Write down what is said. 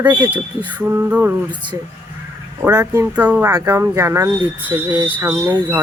দেখেছো কি সুন্দর উড়ছে। ওরা কিন্তু আগাম জানান দিচ্ছে যে সামনেই ঝড়।